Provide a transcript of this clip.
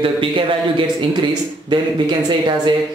If the pK value gets increased, then we can say it has a